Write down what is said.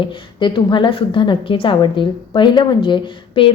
ते तुम्हालासुद्धा नक्कीच आवडतील. पहिलं म्हणजे पेरू.